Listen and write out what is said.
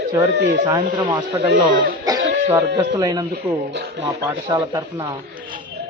చివరికి సాయంత్రం హాస్పిటల్లో స్వర్గస్థులైనందుకు మా పాఠశాల తరఫున.